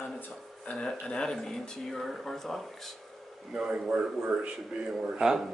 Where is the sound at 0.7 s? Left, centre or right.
Left; by 2.6 s centre.